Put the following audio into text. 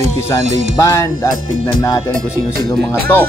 Creepy Sunday Band at tignan natin kung sino-sino mga to.